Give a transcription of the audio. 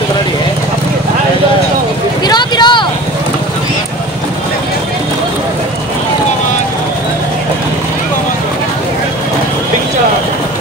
Piro, piro.